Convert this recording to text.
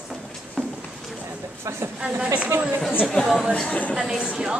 And next we'll go with MACL.